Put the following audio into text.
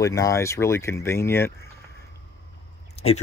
Nice, really convenient. If